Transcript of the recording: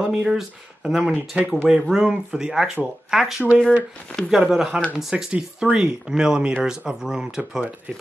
Millimeters, and then when you take away room for the actual actuator, you've got about 163 millimeters of room to put a